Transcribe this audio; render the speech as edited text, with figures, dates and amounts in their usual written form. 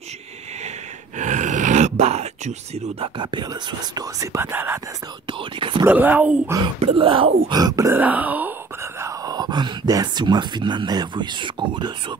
Bate o sino da capela, suas 12 badaladas noturnas. Blau, blau, blau, blau. Desce uma fina névoa escura sobre